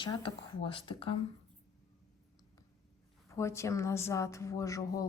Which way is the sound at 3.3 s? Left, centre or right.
Centre.